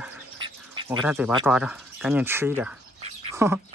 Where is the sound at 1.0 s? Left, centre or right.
Centre.